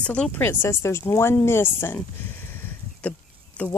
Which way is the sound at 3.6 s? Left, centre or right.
Centre.